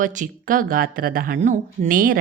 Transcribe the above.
ಚಿಕ್ಕ ಗಾತ್ರದ ಹಣ್ಣು ನೇರಳೆ.